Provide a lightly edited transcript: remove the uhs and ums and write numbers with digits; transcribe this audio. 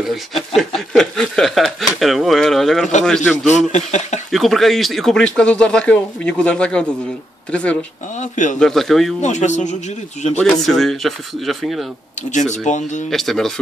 Era bom, era. Olha, agora passou este tempo todo. Eu comprei isto por causa do D'Artacão. Vinha com o D'Artacão, estás a ver? 3 euros. Ah, Pedro. O D'Artacão e o. Não, mas parece um jogo direito. O James Bond. Olha esse CD, já fui enganado. O James CD. Bond. Esta merda foi.